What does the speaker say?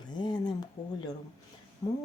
Зеленим кольором.